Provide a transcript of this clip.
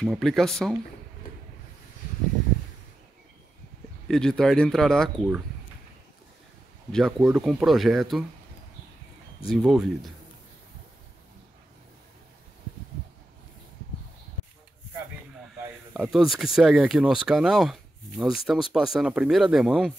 Uma aplicação e de tarde entrará a cor, de acordo com o projeto desenvolvido. A todos que seguem aqui nosso canal, nós estamos passando a primeira demão.